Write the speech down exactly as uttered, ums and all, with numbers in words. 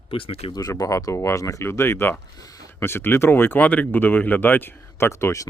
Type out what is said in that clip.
Підписників, дуже багато уважних людей. Да. Значить, літровий квадрик буде виглядати так точно.